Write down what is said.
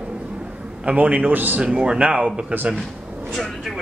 I'm only noticing more now because I'm trying to do